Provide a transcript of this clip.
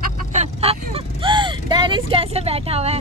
Dennis कैसे बैठा हुआ है।